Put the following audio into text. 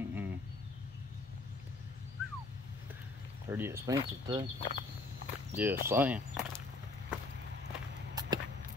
Pretty expensive too. Just saying.